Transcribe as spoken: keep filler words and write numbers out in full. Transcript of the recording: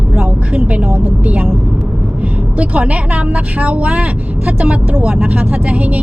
เราขึ้นไปนอนบนเตียง ตุ้ยขอแนะนำนะคะว่าถ้าจะมาตรวจนะคะ ถ้าจะให้